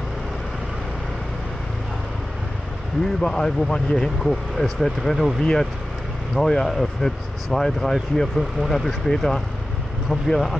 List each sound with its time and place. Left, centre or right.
3.2 s speech: centre
5.4 s speech: centre